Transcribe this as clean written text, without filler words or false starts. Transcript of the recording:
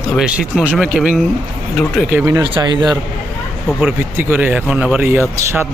তবে শীত মৌসুমে কেবিনের চাহিদার উপর ভিত্তি করে এখন আবার ইয়াত 7।